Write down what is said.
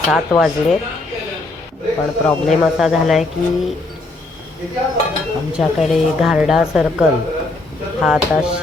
7 वाजले, पण प्रॉब्लेम असा झाला आहे की आमच्याकडे घारडा सर्कल हा आता.